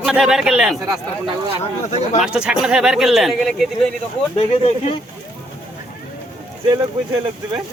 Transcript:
ছাকনা থেকে বের করলেন মাছটা, ছাকনা থেকে বের করলেন। দেখি দেখি, যে লোক বুঝে লোক দিবে।